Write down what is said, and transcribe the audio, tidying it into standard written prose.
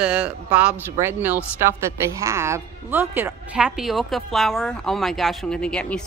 The Bob's Red Mill stuff that they have. Look at tapioca flour. Oh my gosh, I'm going to get me